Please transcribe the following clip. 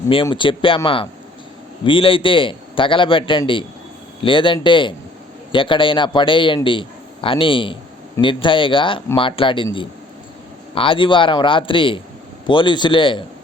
మేము చెప్పామా? వీలైతే తగలబెట్టండి, లేదంటే ఎక్కడైనా పడేయండి అని నిర్దయగా మాట్లాడింది. ఆదివారం రాత్రి పోలీసులే.